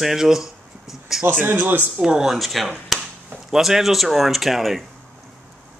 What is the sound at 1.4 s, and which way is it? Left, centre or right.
Speech, right.